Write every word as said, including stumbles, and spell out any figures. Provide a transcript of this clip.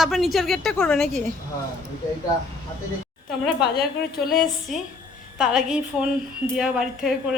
তারপর নিচের গেটটা করবে নাকি? হ্যাঁ, ওইটা এটা হাতে। তো আমরা বাজার করে চলে এসেছি, তার আগেই ফোন দিয়া বাড়ি থেকে করে।